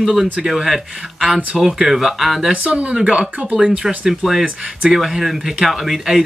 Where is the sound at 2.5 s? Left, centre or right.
Right.